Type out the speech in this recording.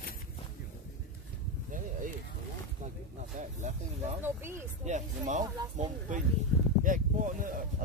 No bees. Yeah, មកមុំពេញ Yeah, ពួកនេះ។